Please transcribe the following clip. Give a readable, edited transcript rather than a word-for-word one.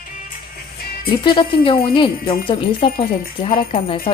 리플 같은 경우는 0.14% 하락하면서